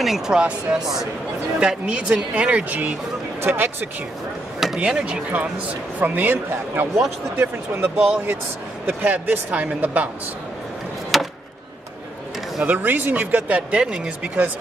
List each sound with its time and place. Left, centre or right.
0.0 s speech: centre
0.4 s speech: centre
3.4 s speech: right
4.7 s speech: centre
5.9 s speech: right
8.8 s speech: right
11.1 s chop: centre
12.6 s speech: right